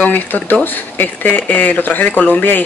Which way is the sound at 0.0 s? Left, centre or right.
Left.